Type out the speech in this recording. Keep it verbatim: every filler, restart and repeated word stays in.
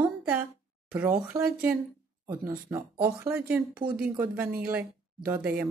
Onda prohlađen, odnosno ohlađen puding od vanile dodajemo.